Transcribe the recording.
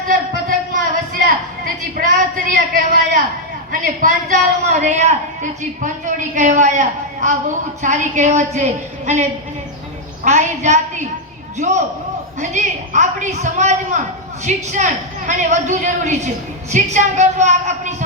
પથકમાં વસ્યા તેથી પ્રાથરિયા કહેવાયા અને પાંચાળમાં રહ્યા તેથી પંચોળી કહેવાયા. આ બહુ સારી કહેવત છે. અને આહિર જાતિ જો હજી આપણી સમાજમાં શિક્ષણ અને વધુ જરૂરી છે. શિક્ષણ કરશો આપણી.